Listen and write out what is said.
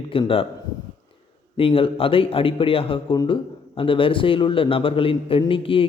நிற்கின்றார். நீங்கள் அதை அடிப்படையாக கொண்டு அந்த வரிசையில் உள்ள நபர்களின் எண்ணிக்கையை.